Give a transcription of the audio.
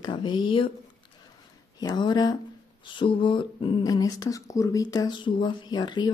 Cabello. Y ahora subo en estas curvitas, subo hacia arriba.